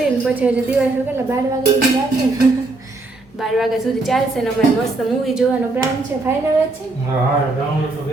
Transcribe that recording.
પછી હજી દિવસ કેટલા, 12 વાગ્યા સુધી ચાલશે ને? 12 વાગ્યા સુધી ચાલશે ને. અમારે મસ્ત મૂવી જોવાનો પ્લાન છે, ફાઇનલ જ છે ને? હા, ડાઉનલોડ.